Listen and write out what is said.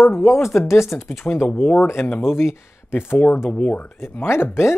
What was the distance between The Ward and the movie Before the Ward? It might have been.